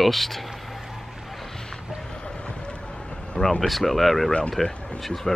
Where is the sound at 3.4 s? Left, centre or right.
Centre.